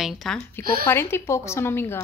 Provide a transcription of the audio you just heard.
Tá? Ficou 40 e pouco, se eu não me engano.